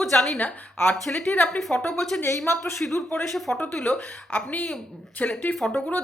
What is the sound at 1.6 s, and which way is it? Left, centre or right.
Speech, centre.